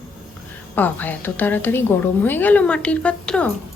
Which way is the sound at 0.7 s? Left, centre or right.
Centre.